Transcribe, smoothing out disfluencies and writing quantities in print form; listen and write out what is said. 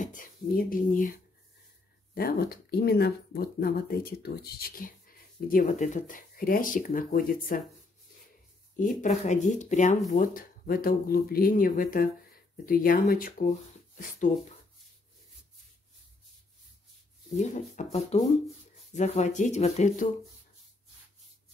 Медленнее, да, вот именно вот на вот эти точечки, где вот этот хрящик находится, и проходить прям вот в это углубление, в эту ямочку стоп. Делать, а потом захватить вот эту.